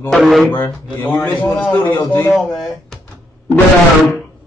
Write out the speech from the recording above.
Going on, bro? Yeah, we miss you in the studio, G. On, man? But